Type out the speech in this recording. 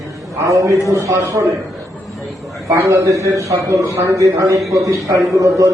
আওয়ামী দুঃশাসনে বাংলাদেশের সকল সাংবিধানিক প্রতিষ্ঠানগুলো।